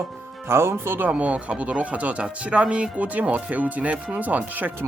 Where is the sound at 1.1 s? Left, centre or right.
Right.